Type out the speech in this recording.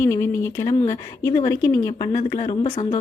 நிவின் நீங்கள் கிளம்புங்க, இது வரைக்கும் நீங்கள் பண்ணதுக்கெல்லாம் ரொம்ப சந்தோஷம்.